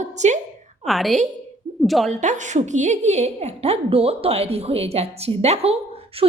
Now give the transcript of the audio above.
হচ্ছে, আর এই জলটা শুকিয়ে গিয়ে একটা ডো তৈরি হয়ে যাচ্ছে। দেখো।